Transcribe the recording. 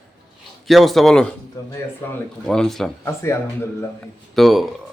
কি অবস্থা বলো? তো ভাই আসসালামু আলাইকুম। ওয়ালাইকুম আসসালাম। আছি আলহামদুলিল্লাহ ভাই। তো।